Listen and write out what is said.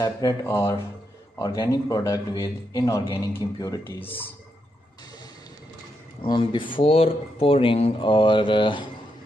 Separate our organic product with inorganic impurities. Before pouring our